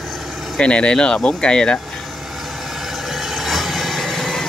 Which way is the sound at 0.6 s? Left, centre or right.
Left.